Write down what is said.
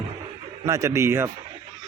น่าจะดีครับ